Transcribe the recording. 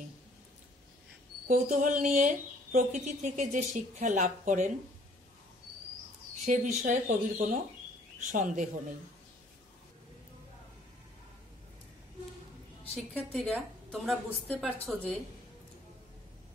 কৌতূহল নিয়ে প্রকৃতি থেকে যে শিক্ষা লাভ করেন সে বিষয়ে কবির কোনো সন্দেহ নেই। শিক্ষার্থীরা, তোমরা বুঝতে পারছো যে